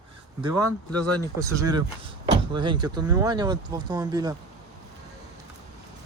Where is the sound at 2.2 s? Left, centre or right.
Centre.